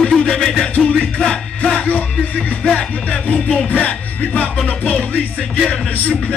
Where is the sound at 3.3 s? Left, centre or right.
Centre.